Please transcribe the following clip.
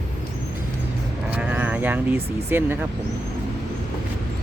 ยางดี4เส้นนะครับผม